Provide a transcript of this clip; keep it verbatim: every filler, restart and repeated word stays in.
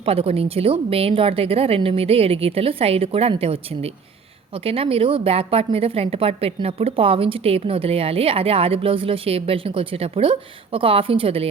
పదకొండు ఇంచులు. Main dot దగ్గర రెండు మీద ఏడు గీతలు, సైడ్ కూడా అంతే వచ్చింది. ఓకేనా? మీరు బ్యాక్ పార్ట్ మీద ఫ్రంట్ పార్ట్ పెట్టినప్పుడు పావు ఇంచు టేప్ను వదిలేయాలి. అదే ఆది బ్లౌజ్లో షేప్ బెల్ట్ని వచ్చేటప్పుడు ఒక హాఫ్ ఇంచ్ వదిలేయాలి.